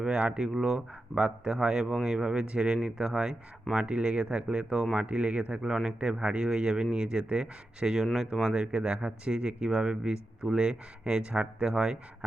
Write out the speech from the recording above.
আটিগুলো বাঁধতে হয় এবং এইভাবে ঝেড়ে নিতে হয়। মাটি লেগে থাকলে, তো মাটি লেগে থাকলে অনেকটাই ভারী হয়ে যাবে নিয়ে যেতে, সেই জন্যই তোমাদেরকে দেখাচ্ছি যে কিভাবে বীজ তুলে ঝাড়তে হয়।